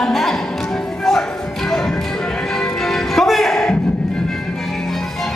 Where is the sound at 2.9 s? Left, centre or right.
Centre.